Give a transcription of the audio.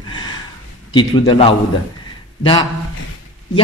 Titlu de laudă. Dar